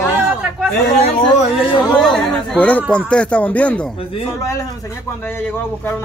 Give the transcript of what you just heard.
Ella llegó, ella llegó. Por eso, cuando ustedes estaban viendo. Pues sí. Solo a él les enseñé cuando ella llegó a buscar una.